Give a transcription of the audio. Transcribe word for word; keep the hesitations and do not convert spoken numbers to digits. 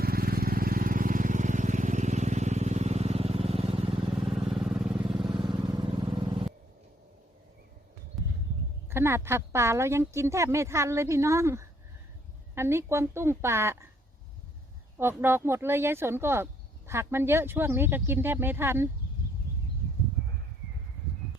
ขนาดผักป่าเรายังกินแทบไม่ทันเลยพี่น้อง อันนี้กวางตุ้งป่า ออกดอกหมดเลยยายสนก็ผักมันเยอะช่วงนี้ก็กินแทบไม่ทัน